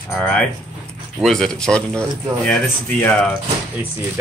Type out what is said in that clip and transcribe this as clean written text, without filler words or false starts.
All right. What is that, the charging dock? Yeah, this is the AC.